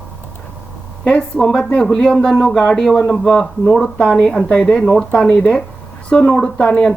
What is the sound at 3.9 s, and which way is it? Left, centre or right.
A woman's voice, centre.